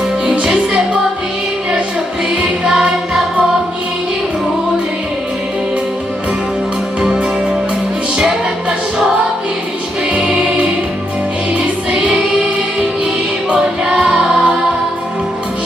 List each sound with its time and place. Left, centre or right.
0.3 s music: right
2.3 s music: centre
11.9 s choir: centre
13.5 s music: centre